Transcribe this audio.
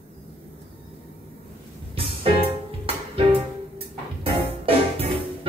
(no speech)